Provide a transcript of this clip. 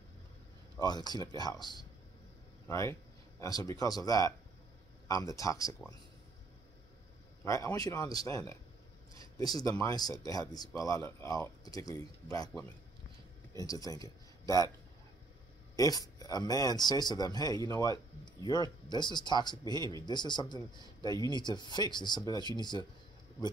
Or to clean up your house, right? And so because of that, I'm the toxic one, right? I want you to understand that. This is the mindset they have these, a lot of, particularly black women, into thinking that if a man says to them, hey, you know what, this is toxic behavior. This is something that you need to fix. This is something that you need to, with.